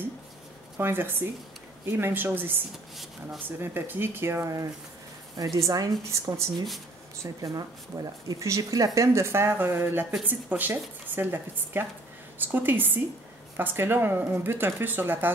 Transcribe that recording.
Pas inversé. Et même chose ici. Alors, c'est un papier qui a un design qui se continue, tout simplement. Voilà. Et puis, j'ai pris la peine de faire la petite pochette, celle de la petite carte, ce côté ici, parce que là, on bute un peu sur la page.